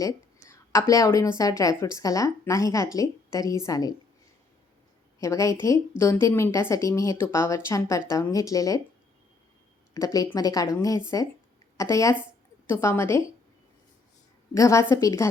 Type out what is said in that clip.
आपल्या आवडीनुसार ड्रायफ्रूट्स घाला, नाही घातले तरीही चालेल. हे बघा, इथे 2-3 मिनटासाठी मी हे तुपावर छान परतावून घेतलेले आहेत. आता प्लेटमध्ये काढून घ्यायचे आहेत. आता याच तुपामध्ये गव्हाचं पीठ घाल.